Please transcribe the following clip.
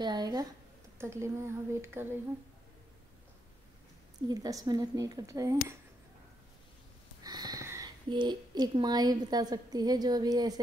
आएगा, तब तक लिए मैं यहाँ वेट कर रही हूँ। ये 10 मिनट नहीं कट रहे हैं। ये एक माँ ही बता सकती है जो अभी ऐसे।